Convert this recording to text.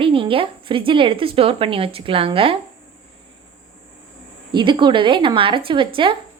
நீங்கள் ஃப்ரிட்ஜில் எடுத்து ஸ்டோர் பண்ணி வச்சுக்கலாங்க. இது கூடவே நம்ம அரைச்சி வச்ச